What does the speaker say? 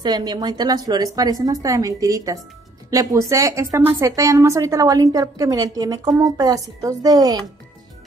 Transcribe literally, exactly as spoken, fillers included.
Se ven bien bonitas las flores, parecen hasta de mentiritas. Le puse esta maceta, ya nomás ahorita la voy a limpiar porque miren, tiene como pedacitos de,